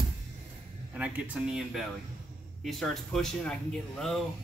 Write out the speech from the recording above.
And I get to knee and belly. He starts pushing, I can get low.